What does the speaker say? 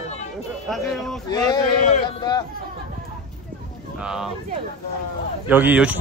가세요. 예, 감사합니다. 아, 여기.